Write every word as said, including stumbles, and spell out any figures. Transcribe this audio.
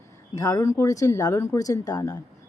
ধারণ করেছেন, লালন করেছেন তা নয়।